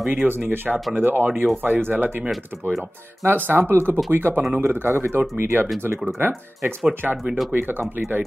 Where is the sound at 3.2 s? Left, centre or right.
Right.